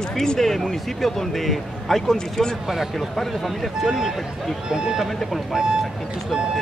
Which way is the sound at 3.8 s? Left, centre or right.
Centre.